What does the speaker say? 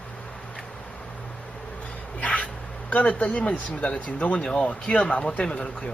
약간의 떨림은 있습니다. 그 진동은요, 기어 마모 때문에 그렇고요.